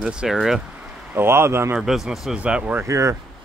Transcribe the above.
This area, a lot of them are businesses that were here.